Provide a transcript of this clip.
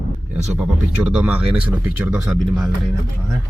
Yan, so papapicture daw mga kainags, ano picture daw sabi ni Mahal na Reyna. Okay.